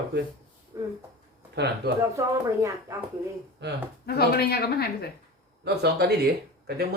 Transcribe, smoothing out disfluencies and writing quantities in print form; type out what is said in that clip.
คืน อืม เท่านั้นตัว รอบสองเราบริยากเอาอยู่นี่ เออ แล้วเขาก็เลยยากก็ไม่หายไปใส่ รอบสองกันนี่ดิก็จะ